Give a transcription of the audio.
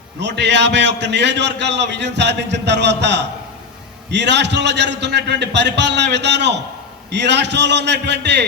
151 నియోజకవర్గాల్లో విజయం సాధించిన తర్వాత ఈ రాష్ట్రంలో జరుగుతున్నటువంటి పరిపాలనా విధానం, ఈ రాష్ట్రంలో ఉన్నటువంటి